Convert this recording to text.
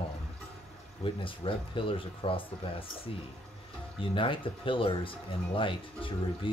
Witness red pillars across the vast sea. Unite the pillars and light to reveal.